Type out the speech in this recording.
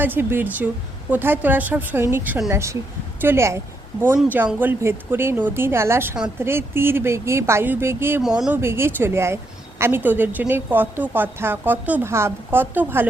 মাঝে বীর্য, কোথায় তোরা সব সৈনিক সন্ন্যাসী? চলে আয়, বন জঙ্গল ভেদ করে, নদী নালা সাঁতরে, তীর বেগে, বায়ু বেগে, মনোবেগে চলে আয়। আমি তোদের জন্য কত কথা, কত ভাব, কত ভালো।